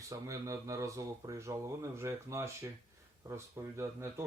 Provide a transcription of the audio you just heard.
Ми неодноразово приїжджали, вони вже як наші розповідають не то.